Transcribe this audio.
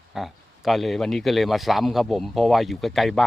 ก็เลยวันนี้ก็เลยมาซ้ำครับผมเพราะว่าอยู่ใกล้ๆบ้าน